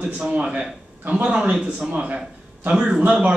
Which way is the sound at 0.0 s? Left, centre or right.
Right.